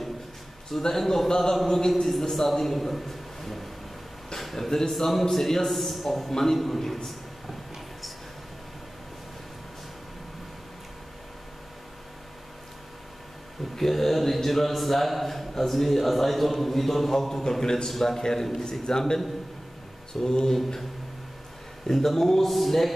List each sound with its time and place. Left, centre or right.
0.8 s a man's voice: centre
2.0 s a man's voice: centre
4.4 s a sound: centre
4.8 s speech: centre
13.7 s speech: centre
17.3 s a man's voice: centre
20.2 s a man's voice: left
21.8 s speech: centre